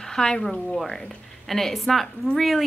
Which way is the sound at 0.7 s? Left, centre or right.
Centre.